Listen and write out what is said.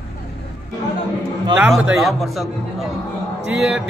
नाम बताइए। राम प्रसाद। जी, ये।